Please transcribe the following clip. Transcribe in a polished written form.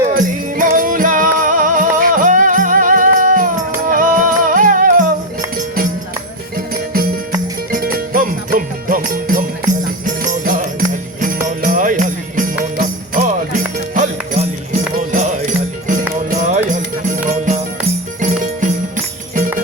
আলী মৌলা। দম দম দম দম আলী মৌলা, আলী মৌলা, আলী মৌলা, আলী আলী আলী মৌলা, আলী মৌলা, আলী মৌলা।